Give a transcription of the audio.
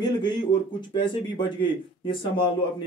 मिल गई और कुछ पैसे भी बच गए, ये संभाल लो अपने।